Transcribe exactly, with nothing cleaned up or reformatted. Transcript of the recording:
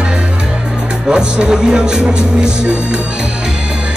Wat zal ik jou straks missen?